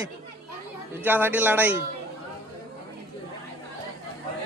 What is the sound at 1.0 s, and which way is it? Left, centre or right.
Speech, centre.